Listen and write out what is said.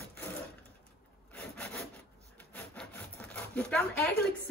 Je kan eigenlijk